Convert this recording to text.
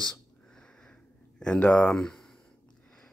And